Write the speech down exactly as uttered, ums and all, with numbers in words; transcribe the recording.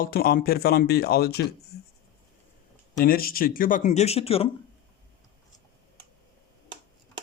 Altı amper falan bir alıcı enerji çekiyor. Bakın gevşetiyorum.